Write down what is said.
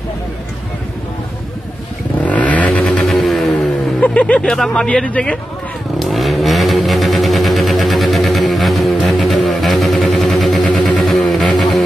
এটা মাৰিয়ে দিছেগে।